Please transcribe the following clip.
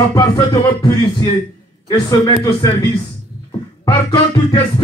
Parfaitement purifiés et se mettent au service. Par contre, tout esprit